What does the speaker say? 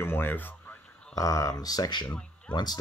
Wave section. Once